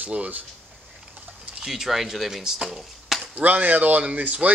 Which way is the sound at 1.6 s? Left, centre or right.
Centre.